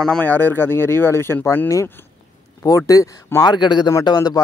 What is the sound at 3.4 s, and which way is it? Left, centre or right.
Speech, left.